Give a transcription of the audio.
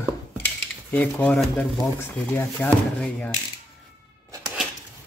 एक और अंदर बॉक्स दे दिया, क्या कर रहे हैं यार।